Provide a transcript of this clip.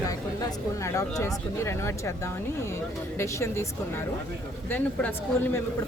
లేకుండా స్కూల్ని అడాప్ట్ చేసుకుని రెనోవేట్ చేద్దామని డెసిషన్ తీసుకున్నారు. Then ఇప్పుడు ఆ స్కూల్ని మేము ఇప్పుడు